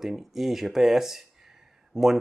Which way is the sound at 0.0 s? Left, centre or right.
Centre.